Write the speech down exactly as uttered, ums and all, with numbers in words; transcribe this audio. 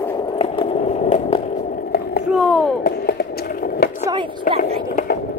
Bro. Sorry if it's bad lighting.